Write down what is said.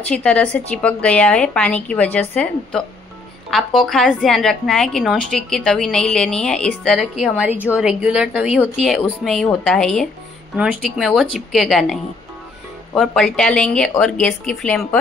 अच्छी तरह से चिपक गया है पानी की वजह से। तो आपको खास ध्यान रखना है कि नॉनस्टिक की तवी नहीं लेनी है, इस तरह की हमारी जो रेगुलर तवी होती है उसमें ही होता है ये, नॉनस्टिक में वो चिपकेगा नहीं। और पलटा लेंगे और गैस की फ्लेम पर।